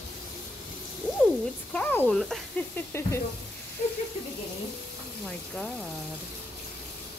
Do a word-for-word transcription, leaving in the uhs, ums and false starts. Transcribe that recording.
Ooh, it's cold. It's just the beginning. Oh my God.